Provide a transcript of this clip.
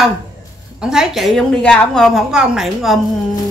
Ông thấy chị ông đi ra ông ôm, không có ông này ông ôm.